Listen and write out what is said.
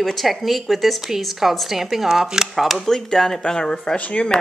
A technique with this piece called stamping off. You've probably done it, but I'm going to refresh your memory.